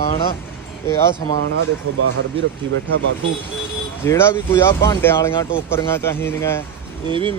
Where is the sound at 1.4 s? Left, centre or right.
Right.